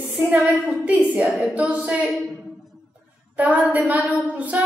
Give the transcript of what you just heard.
Sin haber justicia. Entonces, estaban de mano cruzada.